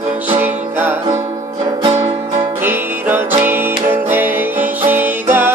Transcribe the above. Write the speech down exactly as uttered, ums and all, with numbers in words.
시간, 길어지는 회의 시간.